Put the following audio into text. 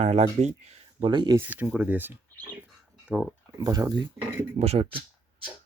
লাগবেই বলেই এই সিস্টেম করে দিয়েছে। তো বসাও দিই, বসাও একটা।